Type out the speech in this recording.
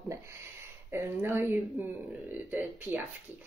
No i te pijawki.